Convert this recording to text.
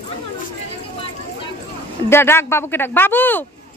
ডাক বাবুকে, ডাক বাবু।